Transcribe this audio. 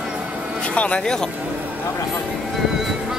唱的还挺好。